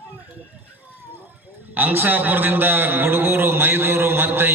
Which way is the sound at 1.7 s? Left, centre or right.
Right.